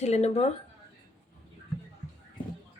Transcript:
ঢেলে নেব।